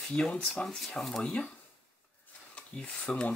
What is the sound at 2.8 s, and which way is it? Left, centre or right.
Speech, centre.